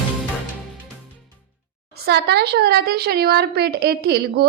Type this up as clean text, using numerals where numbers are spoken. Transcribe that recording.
सातारा शहरातील शनिवार पेठ येथील.